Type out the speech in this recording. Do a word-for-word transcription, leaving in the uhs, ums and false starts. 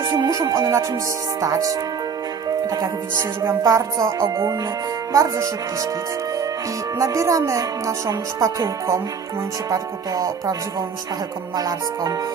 Muszą one na czymś wstać. Tak jak widzicie, zrobiłam bardzo ogólny, bardzo szybki szkic. I nabieramy naszą szpatułką, w moim przypadku to prawdziwą szpachelką malarską.